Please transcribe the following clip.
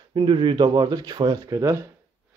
Hündürlüyü də vardır kifayət qədər.